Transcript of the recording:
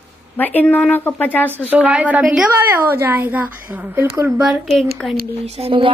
भाई इन दोनों को 50 सब्सक्राइबर पे गिव अवे हो जाएगा। बिल्कुल वर्किंग कंडीशन।